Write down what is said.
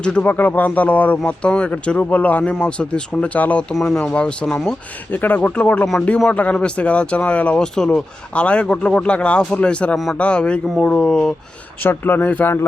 చుట్టుపక్కల ప్రాంతాల వారు మొత్తం ఇక్కడ చెరువుపల్లిలో హనీ మాల్స్ తీసుకుంటే చాలా ఉత్తమని మేము భావిస్తున్నాము. ఇక్కడ గుట్లు గుట్లు మన డీమార్ట్లో కనిపిస్తాయి కదా చిన్న ఇలా వస్తువులు, అలాగే గుట్లు గుట్లు అక్కడ ఆఫర్లు వేసారన్నమాట. 1000కి 3 షర్ట్లు అని ప్యాంట్లు.